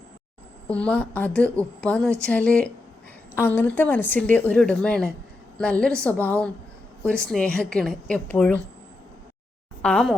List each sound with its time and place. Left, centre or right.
0.7 s a woman's voice: centre
9.8 s a woman's voice: centre